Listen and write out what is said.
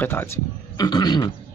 القطعة دي.